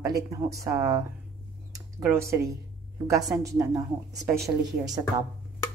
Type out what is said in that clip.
Palit na ho sa grocery. Hugasan dyan na ho, especially here sa top.